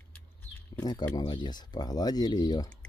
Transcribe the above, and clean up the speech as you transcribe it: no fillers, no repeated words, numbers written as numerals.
Ну-ка, молодец. Погладили ее.